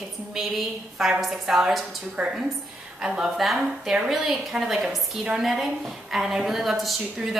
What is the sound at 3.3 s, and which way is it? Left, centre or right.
A woman's voice, centre.